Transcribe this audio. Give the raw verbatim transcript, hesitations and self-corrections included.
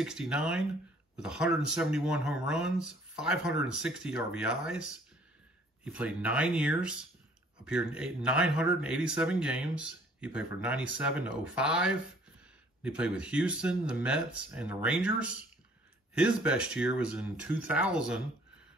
sixty-nine with a hundred seventy-one home runs, five hundred sixty R B Is. He played nine years, appeared in eight, nine hundred eighty-seven games. He played from ninety-seven to oh five. He played with Houston, the Mets, and the Rangers. His best year was in two thousand.